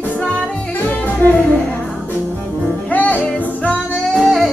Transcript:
Sunny, yeah. Hey, Sunny.